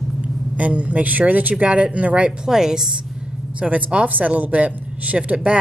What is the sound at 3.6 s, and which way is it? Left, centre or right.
Speech, right.